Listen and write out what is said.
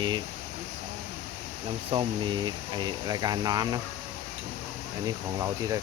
น้ำส้มมีไอรายการน้ำนะ อันนี้ของเราที่ได้